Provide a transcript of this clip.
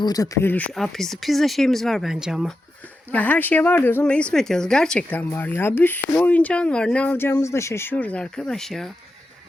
Burada peluş, pizza şeyimiz var bence ama. Ya her şey var diyoruz ama İsmet Yağız gerçekten var ya. Bir sürü oyuncağın var. Ne alacağımızı da şaşıyoruz arkadaş ya.